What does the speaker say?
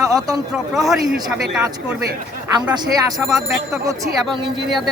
অতন্ত্র প্রহরী হিসাবে কাজ করবে। আমরা সেই আশাবাদ ব্যক্ত করছি এবং ইঞ্জিনিয়ারদের।